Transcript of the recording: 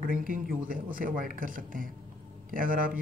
Drinking use है उसे avoid कर सकते हैं कि अगर आप।